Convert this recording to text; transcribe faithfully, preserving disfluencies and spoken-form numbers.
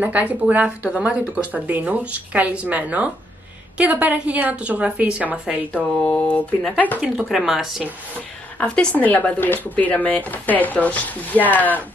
Πινακάκι που γράφει το δωμάτιο του Κωνσταντίνου, σκαλισμένο. Και εδώ πέρα έχει για να το ζωγραφίσει άμα θέλει το πινακάκι και να το κρεμάσει. Αυτές είναι οι λαμπαδούλες που πήραμε φέτος για